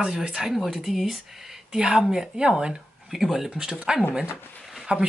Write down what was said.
Was ich euch zeigen wollte, die haben mir, ja moin, wie Überlippenstift, einen Moment, hab mich